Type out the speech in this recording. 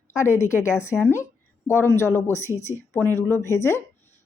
আর এদিকে গ্যাসে আমি গরম জলও বসিয়েছি, পনিরগুলো ভেজে।